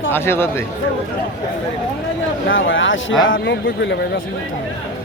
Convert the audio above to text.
80,000 দে। না ভাই, 80 আর 90 কইলে ভাই বেশি।